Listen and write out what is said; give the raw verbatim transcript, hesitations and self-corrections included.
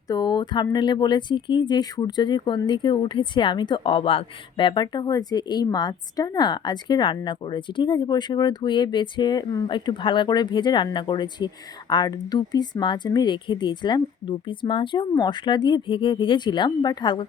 তো থাম্বনেলে বলেছি কি যে সূর্য যে কোন দিকে উঠেছে, আমি তো অবাক। ব্যাপারটা হয়েছে এই মাছটা না আজকে রান্না করেছি, ঠিক আছে, পরিষ্কার করে ধুয়ে বেছে একটু হালকা করে ভেজে রান্না করেছি। আর দু পিস মাছ আমি রেখে দিয়েছিলাম, দু পিস মাছও মশলা দিয়ে ভেজে ভেজেছিলাম, বাট হালকা।